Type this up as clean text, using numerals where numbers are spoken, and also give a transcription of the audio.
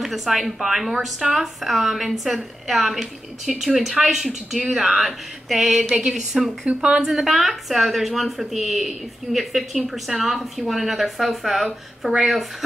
The site and buy more stuff, and so to entice you to do that, they give you some coupons in the back. So there's one for the, if you can get 15% off if you want another Foreo.